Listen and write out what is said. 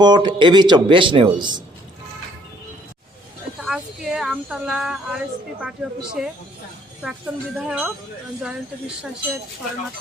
AB 24 news. আজকে Amtala RSP party অফিসে প্রাক্তন বিধায়ক জয়ন্ত বিশ্বাসের স্মরণার্থে।